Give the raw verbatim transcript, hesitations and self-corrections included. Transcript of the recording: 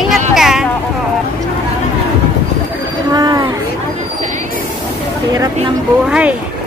Ingat ka. Ah, hirap ng buhay.